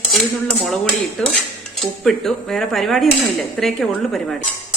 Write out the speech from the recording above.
ഒരു നുള്ള മുളക് പൊടി ഇട്ടു, ഉപ്പിട്ടു. വേറെ പരിപാടിയൊന്നുമില്ല, ഇത്രയൊക്കെ ഉള്ളു പരിപാടി.